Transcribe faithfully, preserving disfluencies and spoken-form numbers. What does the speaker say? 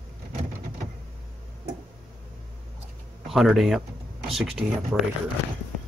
hundred amp, sixty amp breaker.